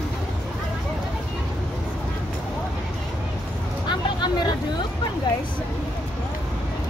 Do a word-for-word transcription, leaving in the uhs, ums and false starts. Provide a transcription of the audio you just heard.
Ambil kamera depan, guys.